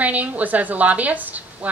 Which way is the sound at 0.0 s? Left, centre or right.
Right.